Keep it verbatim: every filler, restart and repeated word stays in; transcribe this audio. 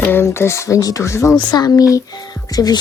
Em, To jest wędzidło z wąsami. Oczywiście.